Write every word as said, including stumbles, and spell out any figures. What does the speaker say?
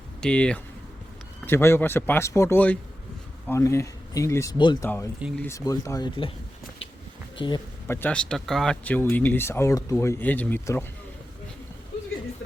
કે જે ભાઈઓ પાસે પાસપોર્ટ હોય અને ઇંગ્લિશ બોલતા હોય, ઇંગ્લિશ બોલતા હોય એટલે કે પચાસ ટકા જેવું ઇંગ્લિશ આવડતું હોય એ જ મિત્રો.